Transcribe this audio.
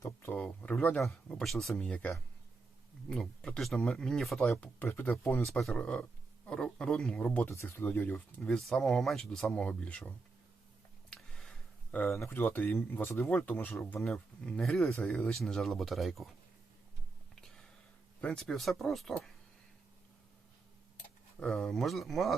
Тобто регулювання ви бачили самі яке. Ну, практично мені вистачає прийти повний спектр, ну, роботи цих світлодіодів від самого меншого до самого більшого. Не хочу дати їм 21 вольт, тому що вони не грілися і лише не жерли батарейку. В принципі, все просто. Можна.